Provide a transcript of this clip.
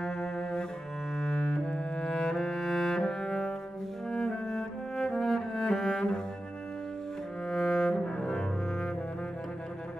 (no speech)